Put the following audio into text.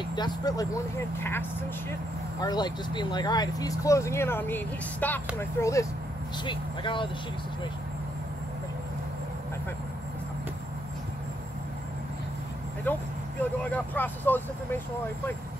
Desperate, like one hand casts and shit, are like just being like, all right, if he's closing in on me and he stops when I throw this, sweet, I got out of the shitty situation. I fight. I don't feel like, oh, I gotta process all this information while I fight.